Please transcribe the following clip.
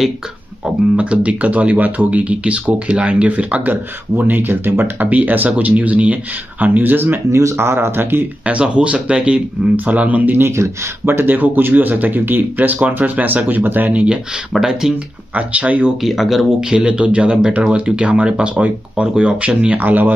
एक मतलब दिक्कत वाली बात होगी कि किसको खिलाएंगे फिर अगर वो नहीं खेलते हैं। बट अभी ऐसा कुछ न्यूज़ नहीं है। हाँ, न्यूज़ में न्यूज़ आ रहा था कि ऐसा हो सकता है कि फरलान मंदी नहीं खेले, बट देखो कुछ भी हो सकता है क्योंकि प्रेस कॉन्फ्रेंस में ऐसा कुछ बताया नहीं गया। But I think अच्छा ही हो कि अगर वो खेले तो ज़्यादा बेटर होगा, क्योंकि हमारे पास और कोई ऑप्शन नहीं है। अलावा।